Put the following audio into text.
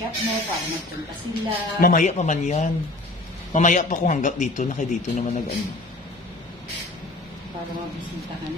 Mo para magpunta sila. Mamaya pa man yan. Mamaya pa kung hanggang dito na kay dito naman nag ano. Para mabisita ka.